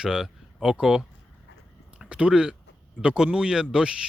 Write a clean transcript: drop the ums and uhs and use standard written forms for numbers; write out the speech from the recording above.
Oko, który dokonuje dość